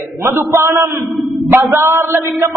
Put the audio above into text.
மதுபானம் பஜார்ல விற்க.